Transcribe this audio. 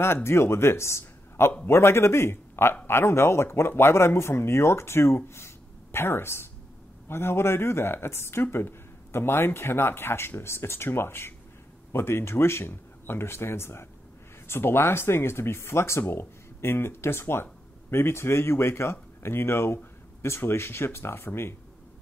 Deal with this. Where am I going to be? I don't know. Like, what? Why would I move from New York to Paris? Why the hell would I do that? That's stupid. The mind cannot catch this. It's too much. But the intuition understands that. So the last thing is to be flexible in, guess what? Maybe today you wake up and you know this relationship's not for me.